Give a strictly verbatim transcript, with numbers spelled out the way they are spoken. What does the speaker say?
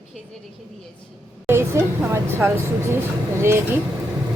ভেজে রেখে দিয়েছি। এই যে আমার ঝাল সুজি রেডি।